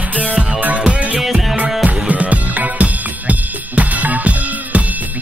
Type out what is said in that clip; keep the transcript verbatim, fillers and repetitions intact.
After hour, work is never over.